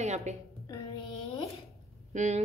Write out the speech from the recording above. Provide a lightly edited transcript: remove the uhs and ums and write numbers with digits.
यहाँ पे।